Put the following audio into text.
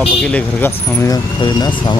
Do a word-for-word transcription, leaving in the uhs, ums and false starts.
पापा के लिए घर का सामान खरीदना सामान।